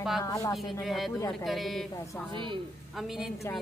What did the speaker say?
पाक उनकी जो है दूर करे। जी। अमीन।